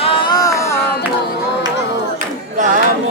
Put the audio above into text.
Ram.